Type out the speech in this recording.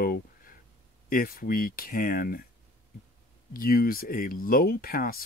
If we can use a low pass